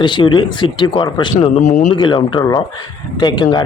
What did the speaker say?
Thrissur city കോർപ്പറേഷനിൽ നിന്ന് 3 കിലോമീറ്ററുള്ള തേക്കിൻകാട്.